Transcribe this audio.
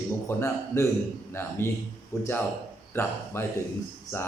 มงคลนะหนึ่งนะมีพุทธเจ้าตรัสไว้ถึง